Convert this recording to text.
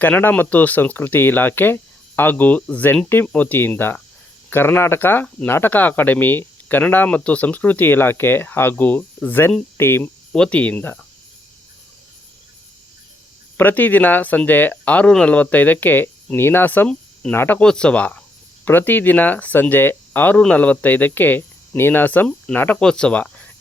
ಕನ್ನಡ ಮತ್ತು ಸಂಸ್ಕೃತಿ ಇಲಾಖೆ ಹಾಗೂ ಝೆನ್ ಟೀಮ್ ವತಿಯಿಂದ. ಕರ್ನಾಟಕ ನಾಟಕ ಅಕಾಡೆಮಿ, ಕನ್ನಡ ಮತ್ತು ಸಂಸ್ಕೃತಿ ಇಲಾಖೆ ಹಾಗೂ ಝೆನ್ ಟೀಮ್ ವತಿಯಿಂದ ಪ್ರತಿದಿನ ಸಂಜೆ 6:45ಕ್ಕೆ ನೀನಾಸಂ ನಾಟಕೋತ್ಸವ. ಪ್ರತಿದಿನ ಸಂಜೆ 6:45ಕ್ಕೆ ನೀನಾಸಂ ನಾಟಕೋತ್ಸವ.